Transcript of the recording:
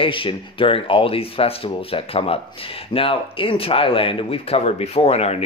During all these festivals that come up. Now, in Thailand, and we've covered before in our